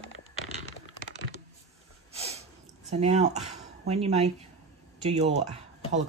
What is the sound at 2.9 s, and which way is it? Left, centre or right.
Speech, centre.